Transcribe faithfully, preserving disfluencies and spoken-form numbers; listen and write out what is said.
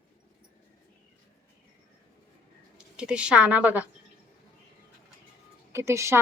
किती शाना बघा, किती शान.